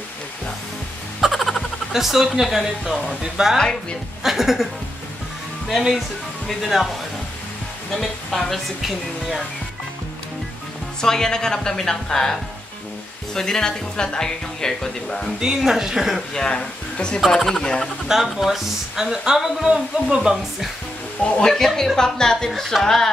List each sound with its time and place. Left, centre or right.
1.2 s speech: centre
3.2 s speech: centre
5.7 s speech: centre
7.9 s speech: centre
11.0 s a woman's voice: centre
15.4 s speech: centre
16.3 s speech: centre
17.2 s a woman's voice: centre
18.0 s speech: centre
21.2 s a woman's voice: centre